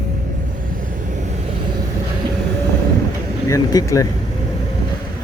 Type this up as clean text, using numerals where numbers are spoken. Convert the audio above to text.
เนียนกิ๊กเลย